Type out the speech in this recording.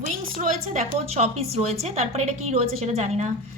Wings রয়েছে, দেখো 6 piece রয়েছে। তারপরে এটা কি রয়েছে সেটা জানি না।